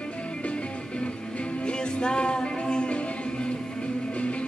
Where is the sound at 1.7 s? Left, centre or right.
Left.